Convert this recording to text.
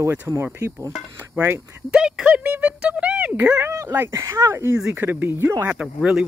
It to more people, right? They couldn't even do that, girl. Like, how easy could it be? You don't have to really